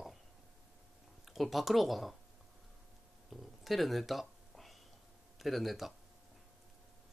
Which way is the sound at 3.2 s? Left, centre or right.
Centre.